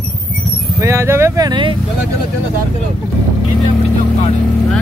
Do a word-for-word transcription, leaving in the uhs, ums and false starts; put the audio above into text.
ओए आ जावे भैने। चलो चलो चलो सर चलो।